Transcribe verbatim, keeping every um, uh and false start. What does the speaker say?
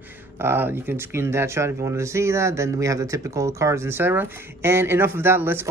Uh, you can screen that shot if you wanted to see that. Then we have the typical cards, et cetera. And enough of that. Let's